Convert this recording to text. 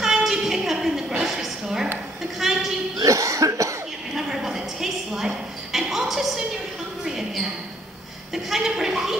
Kind you pick up in the grocery store, the kind you eat so you can't remember what it tastes like, and all too soon you're hungry again. The kind of bread he